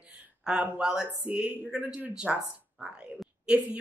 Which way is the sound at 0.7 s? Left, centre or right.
Centre.